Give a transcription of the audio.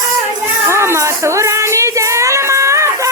ગયા. મથુરાની જેલમાં.